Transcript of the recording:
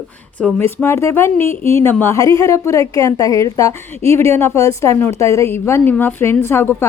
So miss ಮಾಡದೆ ಬನ್ನಿ ಈ ನಮ್ಮ ಹರಿಹರಪುರಕ್ಕೆ ಅಂತ ಹೇಳ್ತಾ, ಈ ವಿಡಿಯೋನ ಫಸ್ಟ್ ಟೈಮ್ ನೋಡ್ತಾ ಇದ್ದರೆ ಇವನ್ ನಿಮ್ಮ ಫ್ರೆಂಡ್ಸ್ ಹಾಗೂ.